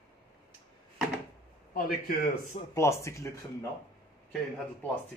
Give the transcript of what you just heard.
هاليك البلاستيك اللي دخلنا، كاين هذا البلاستيك.